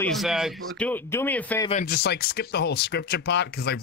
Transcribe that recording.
Please, do me a favor and just like skip the whole scripture part, because I